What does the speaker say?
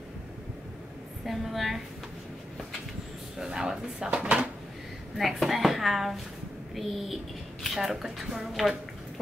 Similar. So that was a self-made. Next I have the Shadow Couture.